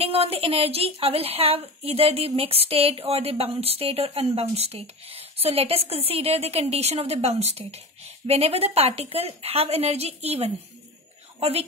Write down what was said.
On the energy, I will have either the mixed state or the bound state or unbound state. So let us consider the condition of the bound state. Whenever the particle have energy E1, or we